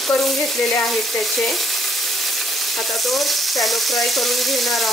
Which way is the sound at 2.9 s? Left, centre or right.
Centre.